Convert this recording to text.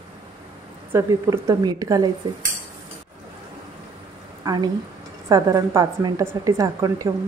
चवीपुरतं मीठ घालायचे आणि साधारण 5 मिनटासाठी झाकण ठेवून.